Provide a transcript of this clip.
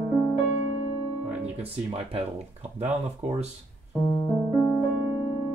All right, and you can see my pedal come down, of course.